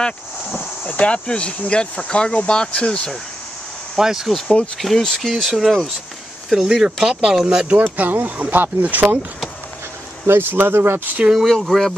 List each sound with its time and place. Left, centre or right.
0.8 s speech: left
4.0 s speech: centre
4.7 s speech: centre
5.2 s speech: centre
7.4 s speech: right
7.8 s speech: right
10.2 s speech: right
11.3 s speech: centre